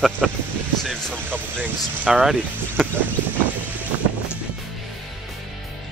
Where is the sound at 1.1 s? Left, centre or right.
Left.